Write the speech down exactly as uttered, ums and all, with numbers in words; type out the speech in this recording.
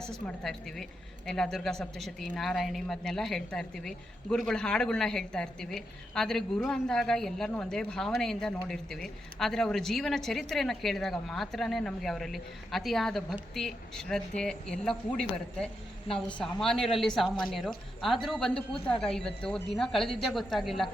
Classes ಮಾಡ್ತಾ ಇರ್ತೀವಿ. ಎಲ್ಲ ದುರ್ಗಾ ಸಪ್ತಶತಿ, ನಾರಾಯಣಿ ಅದನ್ನೆಲ್ಲ ಹೇಳ್ತಾ ಇರ್ತೀವಿ. ಗುರುಗಳ ಹಾಡುಗಳನ್ನ ಹೇಳ್ತಾ ಇರ್ತೀವಿ. ಆದರೆ ಗುರು ಅಂದಾಗ ಎಲ್ಲರನ್ನೂ ಒಂದೇ ಭಾವನೆಯಿಂದ ನೋಡಿರ್ತೀವಿ. ಆದರೆ ಅವರ ಜೀವನ ಚರಿತ್ರೆಯನ್ನು ಕೇಳಿದಾಗ ಮಾತ್ರನೇ ನಮಗೆ ಅವರಲ್ಲಿ ಅತಿಯಾದ ಭಕ್ತಿ, ಶ್ರದ್ಧೆ ಎಲ್ಲ ಕೂಡಿ ಬರುತ್ತೆ. ನಾವು ಸಾಮಾನ್ಯರಲ್ಲಿ ಸಾಮಾನ್ಯರು, ಆದರೂ ಬಂದು ಕೂತಾಗ ಇವತ್ತು ದಿನ ಕಳೆದಿದ್ದೇ ಗೊತ್ತಾಗಲಿಲ್ಲ.